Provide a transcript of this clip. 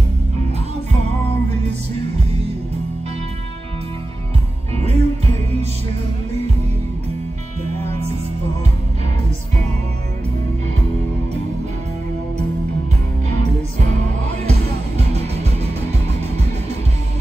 How far is he? Impatiently, that's as far, as far, as far.